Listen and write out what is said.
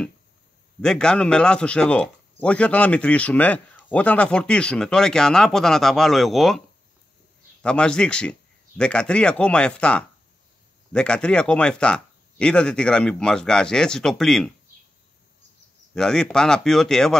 Δεν κάνουμε λάθος εδώ. Όχι όταν θα μετρήσουμε, όταν θα φορτίσουμε. Τώρα και ανάποδα να τα βάλω εγώ, θα μας δείξει 13,7. 13,7. Είδατε τη γραμμή που μας βγάζει, έτσι, το πλην. Δηλαδή πάει να πει ότι έβαλα.